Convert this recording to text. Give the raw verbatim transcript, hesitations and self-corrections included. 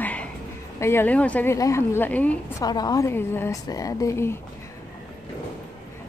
Bây giờ Lý Hương sẽ đi lấy hành lý, sau đó thì sẽ đi.